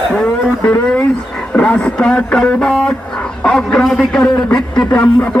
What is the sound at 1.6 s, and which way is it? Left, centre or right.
A man's voice, centre.